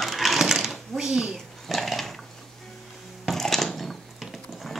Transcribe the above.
Wee.